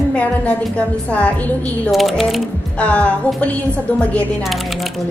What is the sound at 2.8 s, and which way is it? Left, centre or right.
A woman's voice, centre.